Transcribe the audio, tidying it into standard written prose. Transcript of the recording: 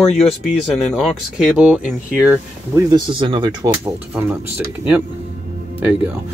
More USBs and an aux cable in here. I believe this is another 12 volt if I'm not mistaken. Yep. There you go.